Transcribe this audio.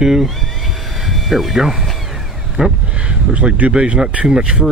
There we go. Nope. Looks like Dubay's not too much further.